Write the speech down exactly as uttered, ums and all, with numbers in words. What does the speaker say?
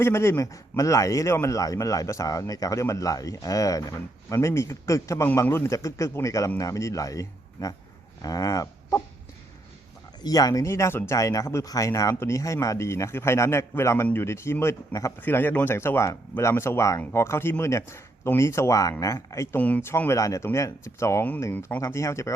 ไม่ใช่ไม่ได้มันมันไหลเรียกว่ามันไหลมันไหลภาษาในการเขาเรียกมันไหลเออเนี่ยมันมันไม่มีกึกกึกถ้าบางบางรุ่นมันจะกึกกึกพวกในการดำน้ำไม่ได้ไหลนะอ่าปั๊บ อีกอย่างหนึ่งที่น่าสนใจนะครับคือพรายน้ำตัวนี้ให้มาดีนะคือพรายน้ำเนี่ยเวลามันอยู่ในที่มืดนะครับคือหลังจากโดนแสงสว่าง เวลามันสว่าง พอเข้าที่มืดเนี่ยตรงนี้สว่างนะไอ้ตรงช่องเวลาเนี่ยตรงเนี้ยสิบสอง หนึ่ง สอง สาม สี่ ห้า เจ็ด แปด